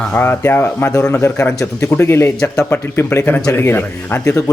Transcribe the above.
त्या माधवराव नगरकरांच्यातून ते कुठे गेले? जगताप पाटील पिंपळेकरांच्याकडे गेले आणि तिथं.